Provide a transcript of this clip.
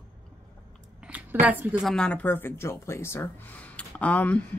But that's because I'm not a perfect drill placer.